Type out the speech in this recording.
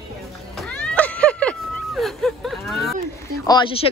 Ó, já chegou.